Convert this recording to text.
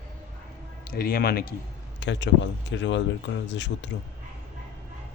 Area মানে কি? ক্ষেত্রফল। ক্ষেত্রফল বের করার যে সূত্র।